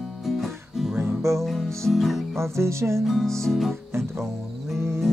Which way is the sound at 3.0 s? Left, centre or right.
Centre.